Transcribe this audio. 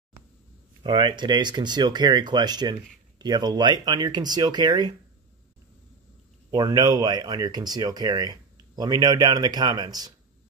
All right, today's concealed carry question. Do you have a light on your concealed carry or no light on your concealed carry? Let me know down in the comments.